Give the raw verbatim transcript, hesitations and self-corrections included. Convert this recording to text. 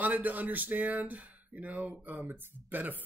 Wanted to understand, you know, um, it's beneficial.